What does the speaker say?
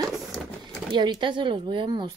Y ahorita se los voy a mostrar.